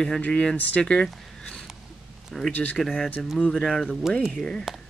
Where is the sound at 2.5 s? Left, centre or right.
Left.